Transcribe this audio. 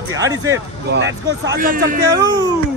दिहाड़ी से। तो let's go, साथ साथ चलते हैं।